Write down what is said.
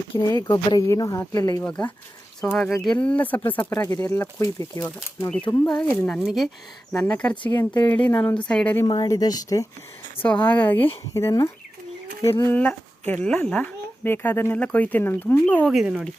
ಗೊಬ್ಬರ ಏನೂ ಹಾಕಲಿಲ್ಲ ಇವಾಗ. ಸೊ ಹಾಗಾಗಿ ಎಲ್ಲ ಸಪ್ರ ಸಪ್ರಾಗಿದೆ, ಎಲ್ಲ ಕೊಯ್ಬೇಕು ಇವಾಗ. ನೋಡಿ, ತುಂಬ ಆಗಿದೆ. ನನಗೆ ನನ್ನ ಖರ್ಚಿಗೆ ಅಂತ ಹೇಳಿ ನಾನೊಂದು ಸೈಡಲ್ಲಿ ಮಾಡಿದಷ್ಟೇ. ಸೊ ಹಾಗಾಗಿ ಇದನ್ನು ಎಲ್ಲ ಎಲ್ಲ ಅಲ್ಲ, ಬೇಕಾದನ್ನೆಲ್ಲ ಕೊಯ್ತೇನೆ ನಾನು. ತುಂಬ ಹೋಗಿದೆ ನೋಡಿ.